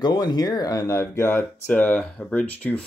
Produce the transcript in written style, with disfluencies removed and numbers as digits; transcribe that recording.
Going here, and I've got a bridge too